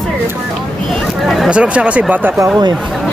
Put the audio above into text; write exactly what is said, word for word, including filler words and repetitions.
Masarap siya kasi bata pa ako eh.